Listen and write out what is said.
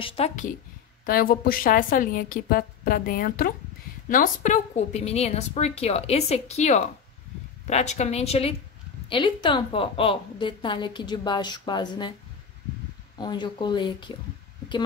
Tá aqui. Então, eu vou puxar essa linha aqui pra dentro. Não se preocupe, meninas, porque, ó, esse aqui, ó, praticamente ele tampa, ó, o detalhe aqui de baixo quase, né? Onde eu colei aqui, ó. O que